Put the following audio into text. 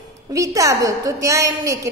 વિતાવ્યો. તો ત્યાં એમને.